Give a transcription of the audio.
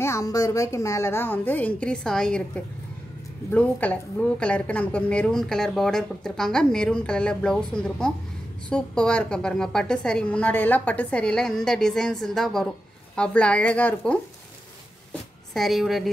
50 ரூபாய்க்கு மேலே தான் வந்து இன்க்ரீஸ் ஆகியிருக்கு. ப்ளூ கலருக்கு நமக்கு maroon colour border கொடுத்துருக்காங்க. மெரூன் கலரில் ப்ளவுஸ் வந்துருக்கும். சூப்பராக இருக்கும் பாருங்கள். பட்டு சாரீ முன்னாடியெல்லாம் பட்டு சாரியெல்லாம் இந்த டிசைன்ஸில் தான் வரும். அவ்வளோ அழகாக இருக்கும் சாரியோட.